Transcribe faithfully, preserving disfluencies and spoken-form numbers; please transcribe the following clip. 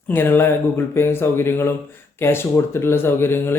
ഇങ്ങനെയുള്ള ഗൂഗിൾ പേ സൗകര്യങ്ങളും ക്യാഷ് കൊടുത്തിട്ടുള്ള സൗകര്യങ്ങൾ.